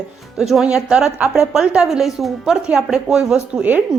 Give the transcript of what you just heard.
તો જો અહીંયા તરત આપણે પલટાવી લઈશું, ઉપરથી આપણે કોઈ વસ્તુ એડ.